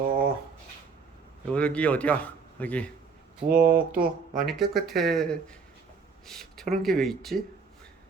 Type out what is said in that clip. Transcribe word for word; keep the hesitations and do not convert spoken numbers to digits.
어, 여기 어디야? 여기 부엌도 많이 깨끗해. 저런 게 왜 있지?